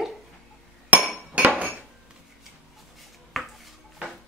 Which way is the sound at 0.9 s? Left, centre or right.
Right.